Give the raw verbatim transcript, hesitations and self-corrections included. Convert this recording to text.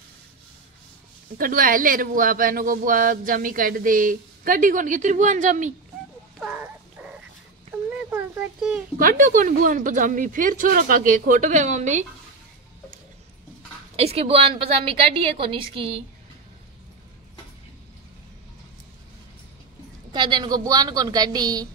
कड़ुआ है ले रे बुआ पहनो को बुआ जामी काट दे। कड्डी कौन की तेरी बुआ ने जामी? कड्डो कौन बुआ ने पजामी? फिर छोरा का के खोट बे मम्मी। इसकी बुआ ने पजामी काटी है कौन इसकी? कह then को बुआ ने कौन काटी?